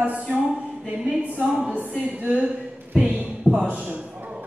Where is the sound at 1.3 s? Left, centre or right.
Centre.